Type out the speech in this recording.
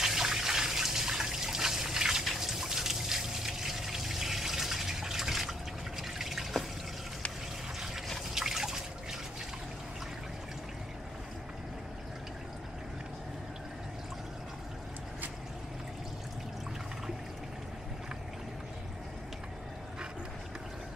(no speech)